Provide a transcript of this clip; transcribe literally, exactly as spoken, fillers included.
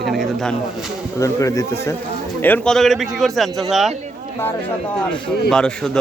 এখানে কিন্তু ধান ওজন করে দিতেছে। এখন কত করে বিক্রি করছেন চাচা? বারোশো।